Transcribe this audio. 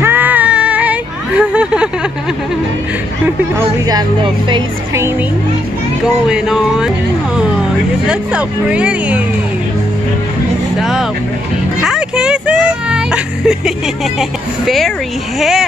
Hi! Oh, we got a little face painting going on. Oh, you look so pretty. So pretty. Hi, Casey. Hi. Fairy hair.